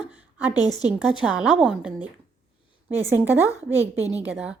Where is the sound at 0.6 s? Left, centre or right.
Centre.